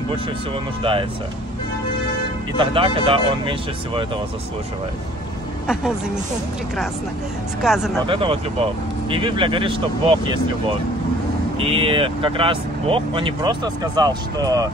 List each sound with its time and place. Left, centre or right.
2.5 s speech: centre
7.6 s speech: centre
8.1 s speech: centre
11.5 s speech: centre